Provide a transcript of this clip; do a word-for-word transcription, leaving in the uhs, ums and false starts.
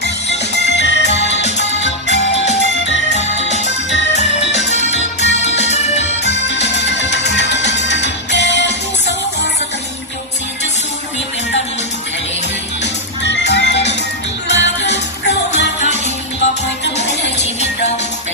แกสวสตรียุคสี่จุดศูนย์นี่เป็นตะลุนแท้ มาเรามาพาเองก็คุยกันในชีวิตเรา